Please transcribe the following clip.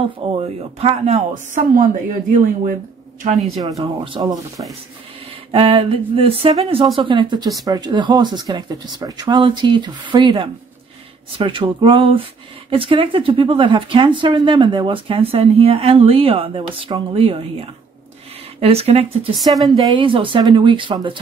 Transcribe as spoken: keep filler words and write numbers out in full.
Or your partner or someone that you're dealing with. Chinese year of the horse, all over the place. Uh, the, the seven is also connected to spiritual. The horse is connected to spirituality, to freedom, spiritual growth. It's connected to people that have Cancer in them, and there was Cancer in here, and Leo, and there was strong Leo here. It is connected to seven days or seven weeks from the